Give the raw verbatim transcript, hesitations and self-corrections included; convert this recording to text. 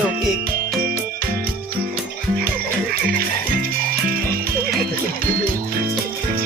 อีก